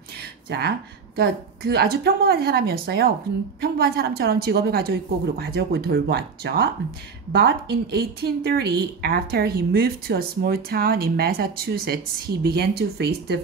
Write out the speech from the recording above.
자, 그러니까 그 아주 평범한 사람이었어요. 평범한 사람처럼 직업을 가지고 있고 그리고 가족을 돌보았죠. But in 1830, after he moved to a small town in Massachusetts, he began to face the